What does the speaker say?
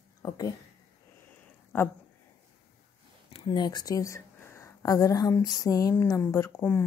Okay, अब next is, अगर हम सेम नंबर को